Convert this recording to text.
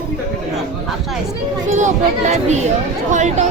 শুধু ওপরটা দিও, ফলটা।